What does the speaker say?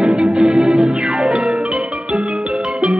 (no speech)